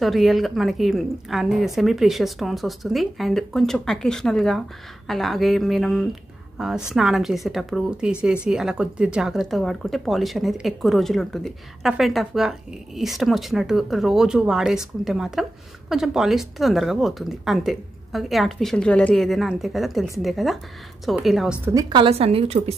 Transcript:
So రియల్గా మనకి అన్ని semi precious stones వస్తుంది. అండ్ కొంచెం అకేషనల్గా అలాగే మనం స్నానం చేసేటప్పుడు తీసేసి అలా కొద్ది జాగ్రత్తగా వాడుకుంటే పాలిష్ అనేది ఎక్కువ రోజులు ఉంటుంది. రఫ్ అండ్ టఫ్గా ఇష్టం వచ్చినట్టు రోజు వాడేసుకుంటే మాత్రం కొంచెం పాలిష్ తొందరగా పోతుంది, అంతే. ఆర్టిఫిషియల్ జ్యువెలరీ ఏదైనా అంతే కదా, తెలిసిందే కదా. సో ఇలా వస్తుంది. కలర్స్ అన్నీ చూపిస్తాను.